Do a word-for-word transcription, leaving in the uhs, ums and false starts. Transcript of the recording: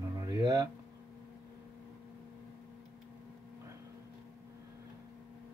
Normalidad.